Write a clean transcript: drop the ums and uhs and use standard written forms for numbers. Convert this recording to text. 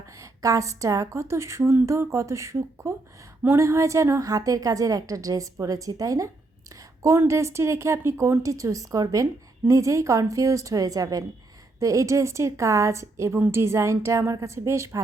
কাজটা কত সুন্দর, কত সূক্ষ্ম, মনে হয় যেন হাতের কাজের একটা ড্রেস পরেছি, তাই না? কোন ড্রেসটি রেখে আপনি কোনটি চুজ করবেন নিজেই কনফিউজড হয়ে যাবেন। তো এই ড্রেসটির কাজ এবং ডিজাইনটা আমার কাছে বেশ ভালো।